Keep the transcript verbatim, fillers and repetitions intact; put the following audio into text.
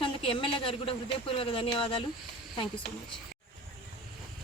అందుకు ఎమ్మెల్యే గారికి కూడా హృదయపూర్వక ధన్యవాదాలు. Thank you so much.